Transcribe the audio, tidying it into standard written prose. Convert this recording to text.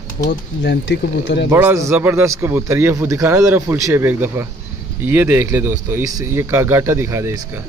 बहुत लेंथी कबूतर है, बड़ा ज़बरदस्त कबूतर। ये दिखाना ज़रा फुल शेप एक दफ़ा, ये देख ले दोस्तों, इस ये गाटा दिखा दे इसका।